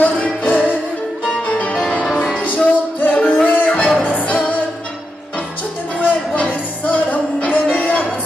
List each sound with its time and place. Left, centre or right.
0.5 s music: left
1.2 s music: left
2.4 s music: left
6.4 s music: left